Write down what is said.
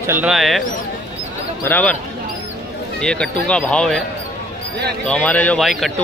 चल रहा है बराबर। ये कट्टू का भाव है। तो हमारे जो भाई कट्टू।